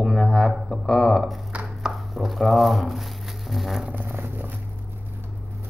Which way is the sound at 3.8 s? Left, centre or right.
Right.